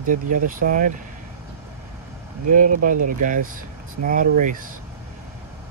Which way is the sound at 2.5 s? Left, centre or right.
Right.